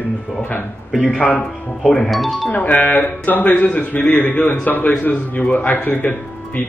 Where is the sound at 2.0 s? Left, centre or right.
Centre.